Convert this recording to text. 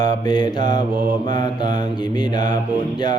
Petha vo mataṃ. Iminā puñña